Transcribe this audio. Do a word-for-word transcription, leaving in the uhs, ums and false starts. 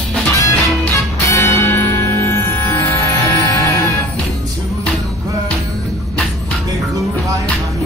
Two little birds, they flew right.